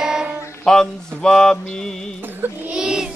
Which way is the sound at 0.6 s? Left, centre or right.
Centre.